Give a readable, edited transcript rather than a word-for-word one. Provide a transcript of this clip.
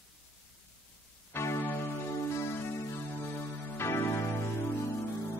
(no speech)